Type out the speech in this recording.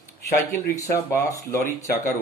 Cycle, রিক্সা, বাস, লরির চাকার।